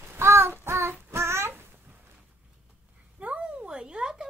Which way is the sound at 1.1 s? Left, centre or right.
Right.